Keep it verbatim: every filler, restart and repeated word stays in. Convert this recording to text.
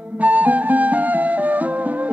(no speech)